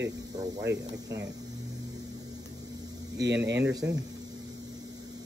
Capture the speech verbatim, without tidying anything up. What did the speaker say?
Or White, I can't. Ian Anderson.